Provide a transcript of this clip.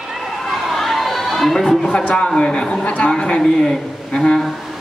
ยังไม่คุ้มค่าจ้างเลยเนี่ย คุ้มค่าจ้าง มาแค่นี้เองนะฮะ